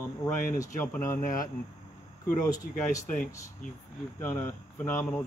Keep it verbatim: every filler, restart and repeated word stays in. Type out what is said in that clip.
Um, Orion is jumping on that, and kudos to you guys. Thanks. You've, you've done a phenomenal